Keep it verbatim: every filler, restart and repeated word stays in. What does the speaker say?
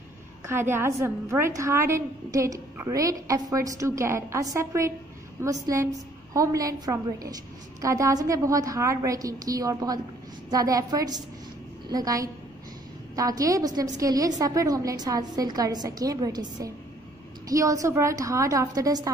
Quaid-e-Azam worked hard and did great efforts to get a separate Muslims homeland from British. कायद आज़म ने बहुत hard working की और बहुत ज़्यादा एफर्ट्स लगाई ताकि मुस्लिम्स के लिए एक सेपरेट होमलैंड हासिल कर सकें ब्रिटिश से। He also worked hard after the.